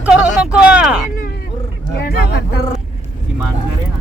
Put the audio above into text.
करू नको. ती मांजर आहे ना.